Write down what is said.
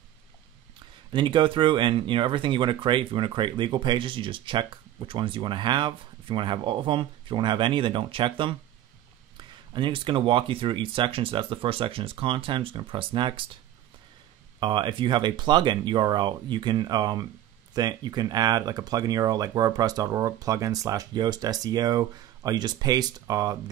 And then you go through and, you know, everything you want to create. If you want to create legal pages, you just check which ones you want to have. If you want to have all of them, if you want to have any, then don't check them. And then it's going to walk you through each section. So that's the first section is content. I'm just going to press next. If you have a plugin URL, you can add like a plugin URL like wordpress.org plugin slash Yoast SEO. You just paste